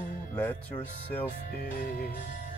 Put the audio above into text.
Let yourself in.